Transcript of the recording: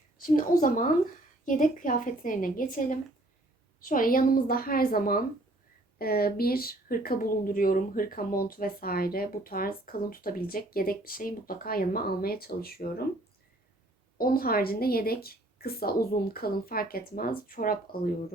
Şimdi o zaman yedek kıyafetlerine geçelim. Şöyle yanımızda her zaman bir hırka bulunduruyorum. Hırka, mont vesaire bu tarz kalın tutabilecek yedek bir şey mutlaka yanıma almaya çalışıyorum. Onun haricinde yedek kısa, uzun, kalın fark etmez çorap alıyorum.